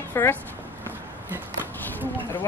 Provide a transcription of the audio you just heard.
First.